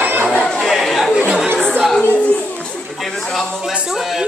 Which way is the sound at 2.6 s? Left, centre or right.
Centre.